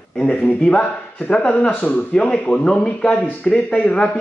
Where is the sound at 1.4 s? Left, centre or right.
Left.